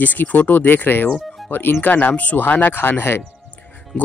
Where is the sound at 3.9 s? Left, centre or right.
Centre.